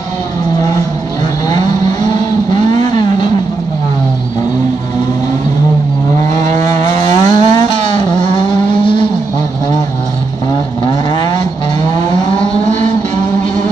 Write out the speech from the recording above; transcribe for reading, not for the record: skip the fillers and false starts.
(no speech)